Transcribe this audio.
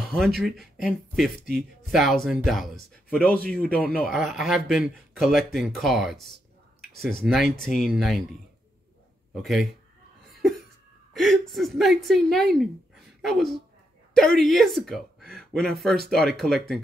$150,000. For those of you who don't know, I have been collecting cards since 1990. Okay? Since 1990. That was 30 years ago when I first started collecting.